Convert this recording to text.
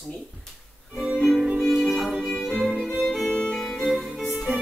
Me.